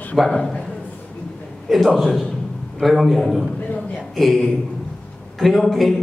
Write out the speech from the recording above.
Bueno, entonces, redondeando, creo que